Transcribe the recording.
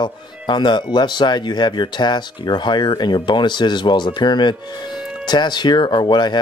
On the left side, you have your task, your hire, and your bonuses, as well as the pyramid. Tasks here are what I have.